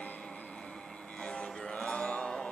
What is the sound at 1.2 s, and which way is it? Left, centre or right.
Music, left.